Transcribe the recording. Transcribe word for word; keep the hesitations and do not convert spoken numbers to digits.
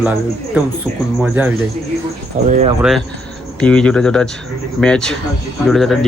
લાગે, એકદમ સુકૂન, મજા આવી જાય. હવે આપણે ટીવી જોતા જોતા જ, મેચ જોતા જોતા.